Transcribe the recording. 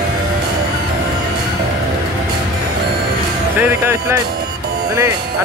Dali ka slide. Dali.